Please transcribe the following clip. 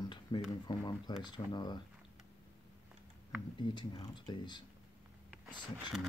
Moving from one place to another and eating out these sections.